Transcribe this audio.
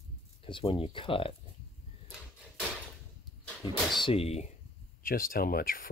Because when you cut, you can see just how much